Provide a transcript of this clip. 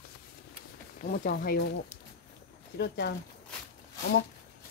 ももちゃんおはよう。しろちゃん、もも。